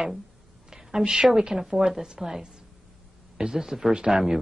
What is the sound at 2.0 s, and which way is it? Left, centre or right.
A woman's voice, centre.